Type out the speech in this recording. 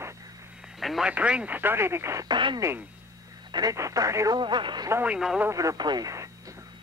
And my brain started expanding, and it started overflowing all over the place.